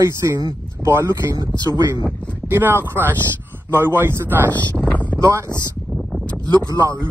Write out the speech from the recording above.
In by looking to win. In our crash, no way to dash. Lights look low.